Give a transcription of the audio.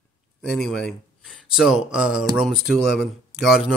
Anyway, so Romans 2:11, God is no